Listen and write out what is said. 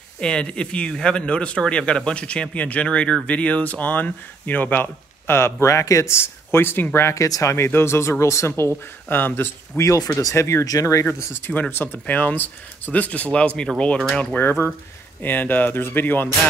And if you haven't noticed already, I've got a bunch of Champion generator videos on, you know, about brackets, hoisting brackets, how I made those. Those are real simple. This wheel for this heavier generator, this is 200 something pounds. So this just allows me to roll it around wherever. And there's a video on that.